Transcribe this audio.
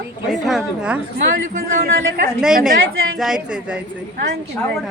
इथं, हा? माऊली पण जाऊन आले का? नाही नाही. जायचंय? जायचंय, जायचंय. आणखी.